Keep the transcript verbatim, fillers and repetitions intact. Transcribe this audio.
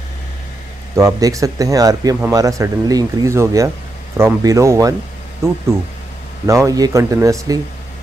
तो आप देख सकते हैं R P M हमारा सडनली इंक्रीज़ हो गया from below one to two. Now ये कंटिन्यूसली।